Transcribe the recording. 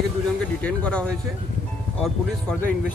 দুজনকে ডিটেন করা হয়েছে আর পুলিশ ফার্দার।